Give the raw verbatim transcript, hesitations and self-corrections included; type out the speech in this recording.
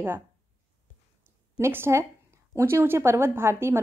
Next है, ऊंचे ऊंचे पर्वत भारतीय।